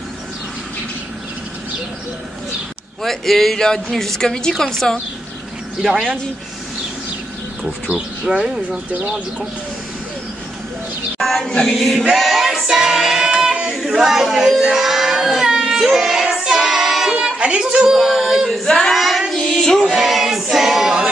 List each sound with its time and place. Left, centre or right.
3.0 s speech: centre
5.8 s speech: centre
8.3 s speech: centre
8.6 s speech: right
11.1 s a sound: centre
11.6 s choir: centre
12.1 s music: centre
13.3 s child singing: centre
13.7 s baby cry: centre
15.7 s child singing: centre
17.2 s speech: centre
19.9 s choir: centre